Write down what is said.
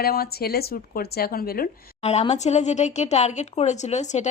আমার ছেলে শ্যুট করছে এখন বেলুন। আর আমার ছেলে যেটাকে টার্গেট করেছিল সেটা।